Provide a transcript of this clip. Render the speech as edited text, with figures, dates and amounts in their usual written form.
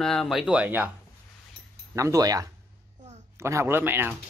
Mấy tuổi nhỉ? 5 tuổi à? Con học lớp mẹ nào?